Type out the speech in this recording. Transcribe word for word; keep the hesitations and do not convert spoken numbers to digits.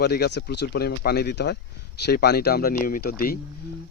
সুপারি গাছে প্রচুর পরিমাণে পানি দিতে হয়, সেই পানিটা আমরা নিয়মিত দিই।